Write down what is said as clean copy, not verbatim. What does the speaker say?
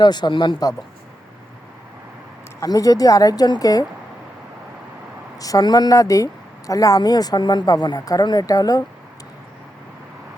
সম্মান পাবো। আমি যদি আরেকজনকে সম্মান না দিই, তাহলে আমিও সম্মান পাবো না, কারণ এটা হলো।